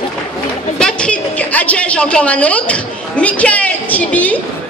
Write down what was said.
Patrick Adjège, encore un autre, Michael Tibi,